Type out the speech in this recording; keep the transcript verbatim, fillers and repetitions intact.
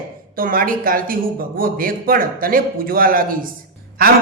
તો માડી કાલથી હું ભગવો ભેખ પણ તને પૂજવા લાગીશ. આમ.